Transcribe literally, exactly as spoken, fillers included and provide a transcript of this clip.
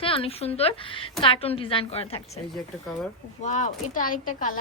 অনেক সুন্দর cartoon design করা থাকছে। এই যে একটা কালার। ওয়াও, এটা আরেকটা কালার।